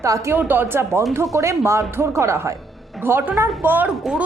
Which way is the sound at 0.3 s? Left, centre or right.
Right.